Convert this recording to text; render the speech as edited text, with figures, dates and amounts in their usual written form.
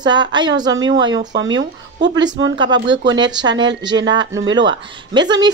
Sa a yon zanmi w, a yon fanmi w, pou plis moun kapab rekonèt chanèl Jena Numelo a. Mezanmi.